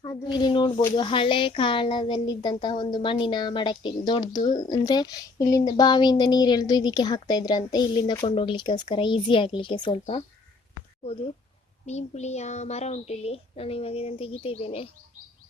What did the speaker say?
ಅದು ಇಲ್ಲಿ ನೋಡ್ಬೋದು, ಹಳೆ ಕಾಲದಲ್ಲಿದ್ದಂತಹ ಒಂದು ಮಣ್ಣಿನ ಮಡಕೆ ಇದು ದೊಡ್ಡದು. ಅಂದರೆ ಇಲ್ಲಿಂದ ಬಾವಿಯಿಂದ ನೀರು ಎಳೆದು ಇದಕ್ಕೆ ಹಾಕ್ತಾ ಇದ್ರಂತೆ, ಇಲ್ಲಿಂದ ಕೊಂಡೋಗ್ಲಿಕ್ಕೋಸ್ಕರ ಈಸಿ ಆಗಲಿಕ್ಕೆ ಸ್ವಲ್ಪ. ಹೌದು, ಮೀನ್ಪುಳಿಯ ಮರ ಉಂಟು ಇಲ್ಲಿ. ನಾನು ಇವಾಗ ಇದನ್ನು ತೆಗಿತಾ ಇದ್ದೇನೆ.